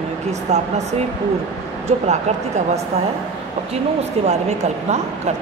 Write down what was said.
की स्थापना से भी पूर्व जो प्राकृतिक अवस्था है, अब तीनों उसके बारे में कल्पना करते।